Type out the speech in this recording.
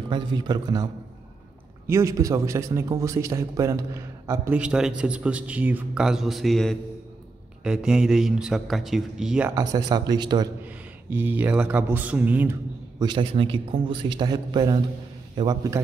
Mais um vídeo para o canal. E hoje, pessoal, vou estar ensinando como você está recuperando a Play Store de seu dispositivo. Caso você tenha ido aí no seu aplicativo e ia acessar a Play Store e ela acabou sumindo, vou estar ensinando aqui como você está recuperando o aplicativo.